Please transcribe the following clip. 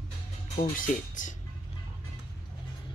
Faucet.